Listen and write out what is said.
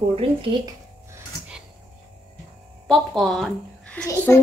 Cold drink, cake, popcorn. So.